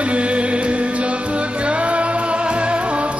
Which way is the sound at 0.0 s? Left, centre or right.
Right.